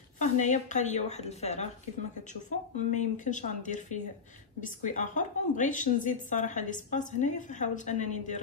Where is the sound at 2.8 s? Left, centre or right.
Centre.